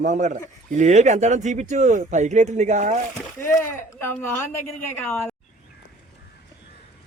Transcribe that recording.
లేపి ఎంత చూపించు, పైకి లేదు నీకా. నా మొహం దగ్గరికే కావాలి.